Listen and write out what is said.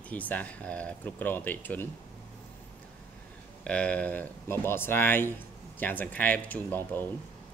ធីសាស្ត្រគ្រប់គ្រងអតិថិជនមកបកស្រាយយ៉ាងសង្ខេបជូនបងប្អូន។